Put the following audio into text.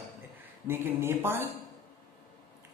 Nepal.